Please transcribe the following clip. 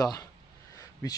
Vicino.